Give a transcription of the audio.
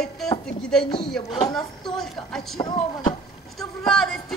Поэтесса Гедония была настолько очарована, что в радости